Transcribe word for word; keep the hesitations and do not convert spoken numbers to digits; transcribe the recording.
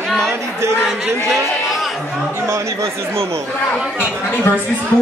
Imani, Data, and Ginger. Imani versus Mumu. Imani versus Mumu.